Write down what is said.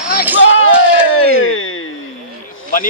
วันนี้